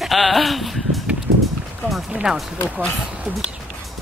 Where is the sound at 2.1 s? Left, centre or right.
Centre.